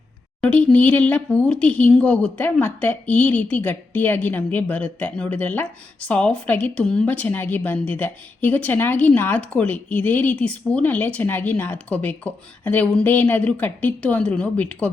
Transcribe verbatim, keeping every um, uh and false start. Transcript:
ನೋಡಿ, ನೀರೆಲ್ಲ ಪೂರ್ತಿ ಹಿಂಗೋಗುತ್ತೆ ಮತ್ತು ಈ ರೀತಿ ಗಟ್ಟಿಯಾಗಿ ನಮಗೆ ಬರುತ್ತೆ. ನೋಡಿದ್ರಲ್ಲ, ಸಾಫ್ಟಾಗಿ ತುಂಬ ಚೆನ್ನಾಗಿ ಬಂದಿದೆ. ಈಗ ಚೆನ್ನಾಗಿ ನಾದ್ಕೊಳ್ಳಿ. ಇದೇ ರೀತಿ ಸ್ಪೂನಲ್ಲೇ ಚೆನ್ನಾಗಿ ನಾದ್ಕೋಬೇಕು. ಅಂದರೆ ಉಂಡೆ ಏನಾದರೂ ಕಟ್ಟಿತ್ತು ಅಂದ್ರೂ ಬಿಟ್ಕೋ.